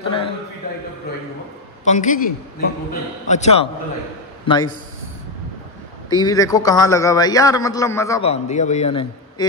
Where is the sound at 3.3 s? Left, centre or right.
Centre.